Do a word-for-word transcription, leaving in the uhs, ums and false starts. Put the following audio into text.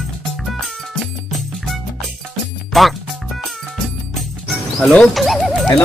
Hello.